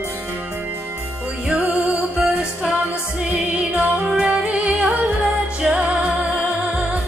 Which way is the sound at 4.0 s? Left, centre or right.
Centre.